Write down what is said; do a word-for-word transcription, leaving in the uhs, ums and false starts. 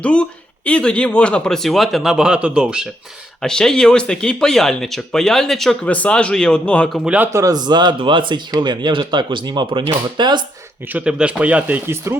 І тоді можна працювати набагато довше. А ще є ось такий паяльничок. Паяльничок висаджує одного акумулятора за двадцять хвилин. Я вже також знімав про нього тест. Якщо ти будеш паяти якісь труби,